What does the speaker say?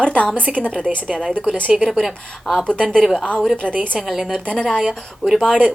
അവർ താമസിക്കുന്ന പ്രദേശത്തെ, അതായത് കുലശേഖരപുരം, പുത്തൻതെരുവ്, ആ ഒരു പ്രദേശങ്ങളിലെ നിർധനരായ ഒരുപാട്